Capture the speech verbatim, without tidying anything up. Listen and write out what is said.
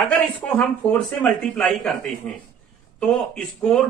अगर इसको हम फोर से मल्टीप्लाई करते हैं तो स्कोर।